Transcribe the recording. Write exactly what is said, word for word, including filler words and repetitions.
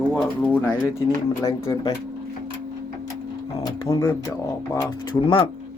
รู้ว่ารูไหนเลยทีนี้มันแรงเกินไป อ๋อเพิ่งเริ่มจะออกมาฉุนมาก